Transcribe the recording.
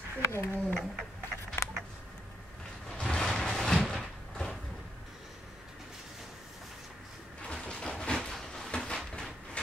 너무.